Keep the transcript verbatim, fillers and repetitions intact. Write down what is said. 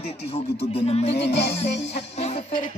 देती होगी तो दिन में। जैसे छत्तीस फिर।